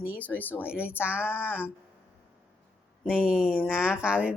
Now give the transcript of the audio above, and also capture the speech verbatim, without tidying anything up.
นี้สวยๆเลยจ้า นี่นะคะ